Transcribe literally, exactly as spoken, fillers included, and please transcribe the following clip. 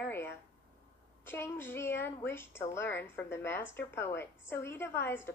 Area. Cheng Jian wished to learn from the master poet, so he devised a